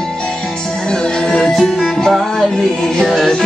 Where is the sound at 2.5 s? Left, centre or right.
Centre.